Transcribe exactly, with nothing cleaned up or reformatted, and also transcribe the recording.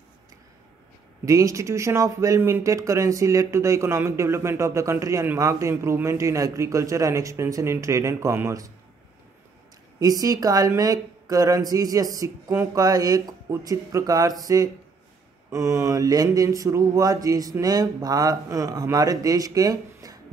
The institution of well minted currency led to the economic development of the country and marked improvement in agriculture and expansion in trade and commerce. इसी काल में currencies या सिक्कों का एक उचित प्रकार से लेन देन शुरू हुआ, जिसने हमारे देश के।